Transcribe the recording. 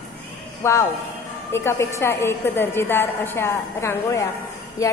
Wow, एकापेक्षा एक दर्जेदार अशा रांगोळ्या या.